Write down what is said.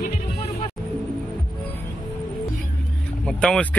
మొత్తం.